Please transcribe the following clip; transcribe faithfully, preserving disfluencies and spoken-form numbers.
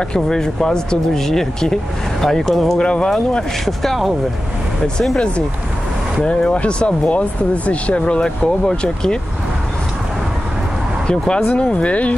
Que eu vejo quase todo dia aqui. Aí quando eu vou gravar, eu não acho o carro, velho. É sempre assim, né? Eu acho essa bosta desse Chevrolet Cobalt aqui, que eu quase não vejo.